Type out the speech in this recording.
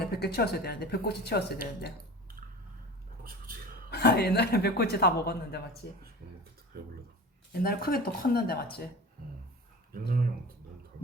100개 채웠어야 되는데, 100꼬치 채웠어야 되는데. 배꼽치 옛날에 100꼬치 다 먹었는데, 맞지? 못 먹겠다. 배불러다. 옛날에 크게 또 컸는데, 맞지? 응. 옛날이랑 너무 달라.